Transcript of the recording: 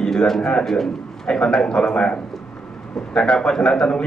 เดือน 5 เดือน ให้เขานั่งทรมาน นะครับ เพราะฉะนั้นท่านต้อง